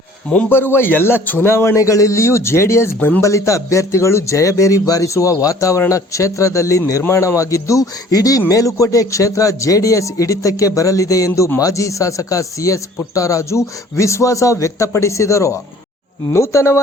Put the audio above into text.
ಮುಂಬರುವ ಎಲ್ಲ ಚುನಾವಣೆಗಳಲ್ಲಿಯೂ ಜೆಡಿಎಸ್ ಬೆಂಬಲಿತ ಅಭ್ಯರ್ಥಿಗಳು ಜಯಭೇರಿ ಬಾರಿಸುವ ವಾತಾವರಣ ಕ್ಷೇತ್ರದಲ್ಲಿ ನಿರ್ಮಾಣವಾಗಿದ್ದು, ಇಡೀ ಮೇಲುಕೋಟೆ ಕ್ಷೇತ್ರ ಜೆಡಿಎಸ್ ಹಿಡಿತಕ್ಕೆ ಬರಲಿದೆ ಎಂದು ಮಾಜಿ ಶಾಸಕ ಸಿಎಸ್ ಪುಟ್ಟರಾಜು ವಿಶ್ವಾಸ ವ್ಯಕ್ತಪಡಿಸಿದರು. ನೂತನವಾಗಿ.